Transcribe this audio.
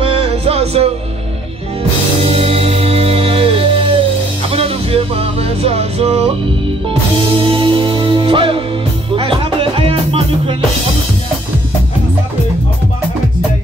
Fire.